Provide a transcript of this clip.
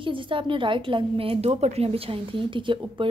ठीक है, जिससे आपने राइट लंग में दो पटरियाँ बिछाई थी, ठीक है, ऊपर।